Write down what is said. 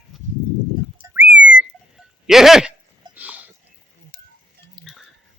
Ehe.